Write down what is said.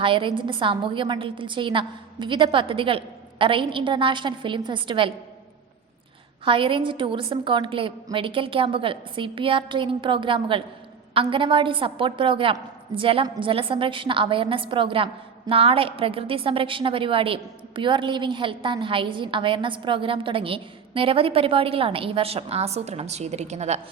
ഹൈറേഞ്ചിന്റെ സാമൂഹിക മണ്ഡലത്തിൽ ചെയ്യുന്ന വിവിധ പദ്ധതികൾ, Rain International Film Festival, High Range Tourism Conclave, medical ക്യാമ്പുകൾ, CPR training പ്രോഗ്രാമുകൾ, അംഗനവാടി സപ്പോർട്ട് പ്രോഗ്രാം, ജലം ജലസംരക്ഷണ അവയർനെസ് പ്രോഗ്രാം, നാളെ പ്രകൃതി സംരക്ഷണ പരിപാടി, Pure Living Health and Hygiene Awareness Programme തുടങ്ങി നിരവധി പരിപാടികളാണ് ഈ വർഷം ആസൂത്രണം ചെയ്തിരിക്കുന്നത്.